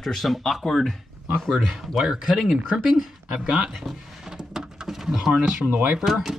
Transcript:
After some awkward wire cutting and crimping, I've got the harness from the wiper.